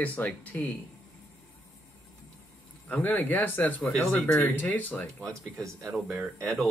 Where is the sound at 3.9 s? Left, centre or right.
Centre.